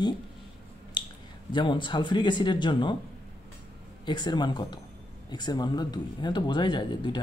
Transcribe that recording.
যেমন সালফিউরিক অ্যাসিডের জন্য এক্স এর মান কত? এক্স এর মান হলো 2। এখানে তো বোঝাই যায় যে দুইটা।